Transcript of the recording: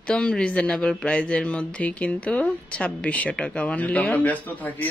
একদম রিজনেবল প্রাইসের মধ্যেই কিন্তু 2600 টাকা অনলি। ব্যস্ত থাকি।